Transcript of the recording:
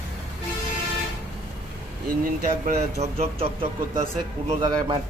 ইঞ্জিনটা একবারে ঝকঝক চকচক করতেছে, কোনো জায়গায় মার।